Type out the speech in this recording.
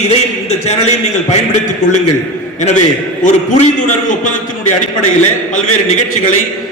இதையும் இந்த சேனலையும் நீங்கள் பயன்படுத்திக் கொள்ளுங்கள். எனவே ஒரு புரிந்துணர்வு ஒப்பந்தத்தினுடைய அடிப்படையிலே பல்வேறு நிகழ்ச்சிகளை